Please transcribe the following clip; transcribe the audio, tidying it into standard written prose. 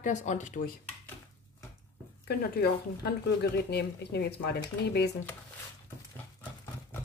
Das ordentlich durch. Ihr könnt natürlich auch ein Handrührgerät nehmen. Ich nehme jetzt mal den Schneebesen.